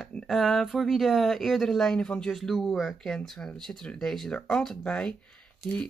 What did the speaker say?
Voor wie de eerdere lijnen van Just Lou kent, zitten deze er altijd bij. Die